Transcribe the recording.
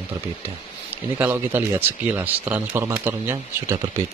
Berbeda. Ini kalau kita lihat sekilas, transformatornya sudah berbeda.